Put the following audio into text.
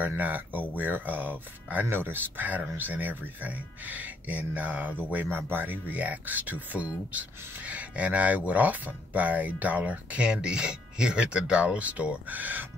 Are not aware of. I notice patterns in everything, in the way my body reacts to foods. And I would often buy dollar candy here at the dollar store.